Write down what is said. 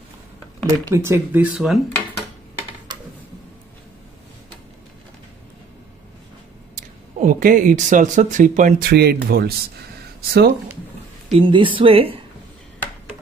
Let me check this one. Okay, it's also 3.38 volts. So in this way